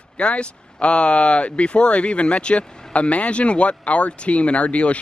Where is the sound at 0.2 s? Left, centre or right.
Left.